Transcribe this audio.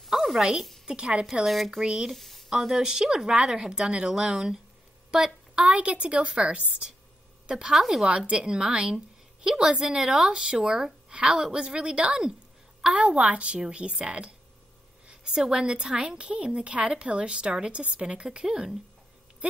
All right, the caterpillar agreed, although she would rather have done it alone. But I get to go first. The Pollywog didn't mind. He wasn't at all sure how it was really done. I'll watch you, he said. So when the time came, the caterpillar started to spin a cocoon.